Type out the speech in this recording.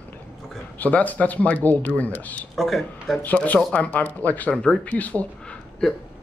Okay. So that's my goal doing this. Okay. So I'm like I said, I'm very peaceful.